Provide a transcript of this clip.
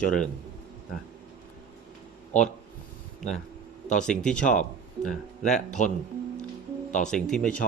จริญนะ อด นะต่อสิ่งที่ชอบนะและทน ต่อสิ่งที่ไม่ชอบ